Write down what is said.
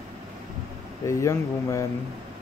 A young woman.